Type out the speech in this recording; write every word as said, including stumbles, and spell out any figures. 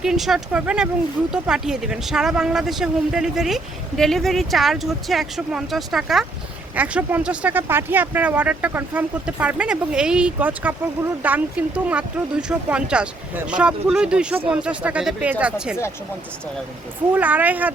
Screenshot করবেন এবং দ্রুত পাঠিয়ে দিবেন। সারা বাংলাদেশে home delivery, delivery charge হচ্ছে একশো পঞ্চাশ টাকা। একশো পঞ্চাশ টাকা পাঠিয়ে আপনারা অর্ডারটা কনফার্ম করতে পারবেন। এবং এই গজ কাপড়গুলোর দাম কিন্তু মাত্র দুইশো পঞ্চাশ, সবগুলোই দুইশো পঞ্চাশ টাকাতে পেয়ে যাচ্ছেন। একশো পঞ্চাশ টাকা কিন্তু। ফুল আড়াই হাত।